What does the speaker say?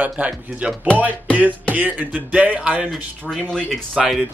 Pack because your boy is here, and today I am extremely excited.